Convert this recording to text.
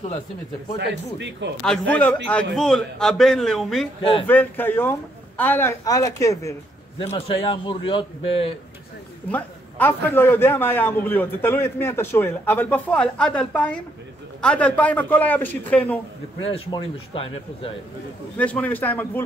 לשים את זה פה, את הגבול. הגבול הבינלאומי עובר כיום על הקבר. זה מה שהיה אמור להיות. אף אחד לא יודע מה היה אמור להיות, זה תלוי את מי אתה שואל. אבל בפועל, עד 2000 הכל היה בשטחנו. לפני 82, איפה זה היה? לפני 82 הגבול.